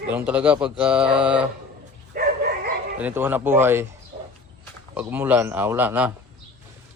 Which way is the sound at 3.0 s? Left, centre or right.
Centre.